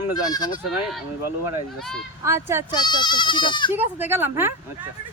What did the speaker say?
আপনি যান, সমস্যা নাই, আমি বালু ভাড়াই দিচ্ছি। আচ্ছা আচ্ছা আচ্ছা আচ্ছা, ঠিক আছে, ঠিক আছে, গেলাম। হ্যাঁ। আচ্ছা।